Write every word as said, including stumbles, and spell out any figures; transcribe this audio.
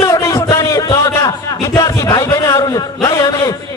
स्थानीय तहका विद्यार्थी भाइ बहिनीहरूलाई हामीले।